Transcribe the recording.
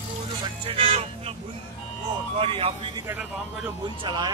वो जो बच्चे ने जो अपना बुल, वो sorry Afridi cattle farm का जो बुल चलाया।